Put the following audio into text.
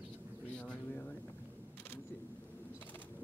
上上がれ上上がれ。気持ちいい。